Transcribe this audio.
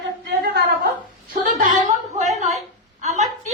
স্টেজে দাঁড়াবো, শুধু ডায়মন্ড হয়ে নয়, আমার।